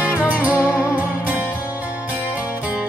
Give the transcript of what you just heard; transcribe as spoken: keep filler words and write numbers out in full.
The moon.